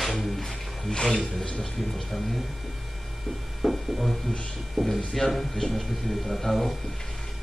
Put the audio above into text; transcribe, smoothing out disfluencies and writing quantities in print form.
Un códice de estos tiempos también, Hortus Deliciarum, que es una especie de tratado.